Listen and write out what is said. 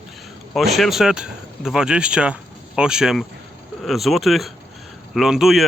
828 zł ląduje.